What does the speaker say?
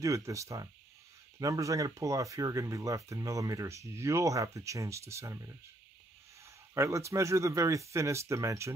Do it this time. The numbers I'm going to pull off here are going to be left in millimeters. You'll have to change to centimeters. All right, let's measure the very thinnest dimension.